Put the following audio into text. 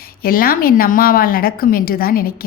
எல்லாம் என் அம்மாவால் நடக்கும் என்றுதான் நினைக்கின்றேன்.